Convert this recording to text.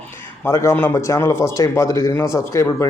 மறக்காமல் நம்ம சேனலை ஃபஸ்ட் டைம் பார்த்துட்டு இருக்கிறீங்கன்னா சப்ஸ்கிரைப் பண்ணி.